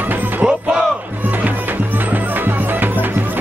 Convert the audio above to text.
Hoppa!